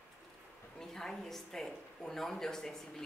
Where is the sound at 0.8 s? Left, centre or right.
Centre.